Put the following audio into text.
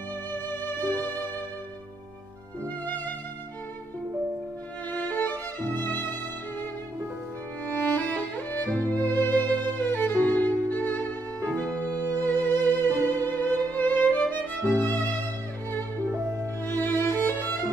(no speech)